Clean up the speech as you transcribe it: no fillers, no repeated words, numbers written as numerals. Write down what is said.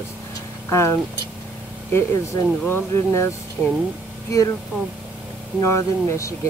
It is in the wilderness in beautiful northern Michigan.